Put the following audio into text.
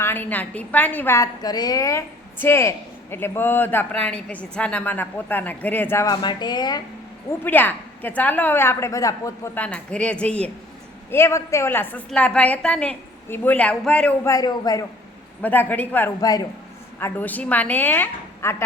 પાણીના ટીપાની વાત કરે છે. એટલે બધા પ્રાણી પછી છાના માના પોતાના ઘરે જવા માટે ઉપડ્યા કે ચાલો હવે આપણે બધા પોતપોતાના ઘરે જઈએ. એ વખતે ઓલા સસલાભાઈ હતા ને એ બોલ્યા, ઊભા રહ્યો, ઊભા રહ્યો, ઊભા રહ્યો, બધા ઘડીક વાર ઊભા રહ્યો. આ ડોશીમાને આ.